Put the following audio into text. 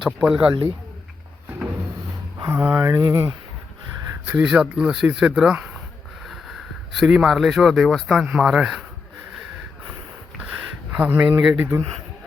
चप्पल काढली आणि श्री क्षेत्र श्री मार्लेश्वर देवस्थान मारळ हा मेन गेट इथून.